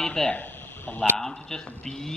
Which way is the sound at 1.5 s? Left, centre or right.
Centre.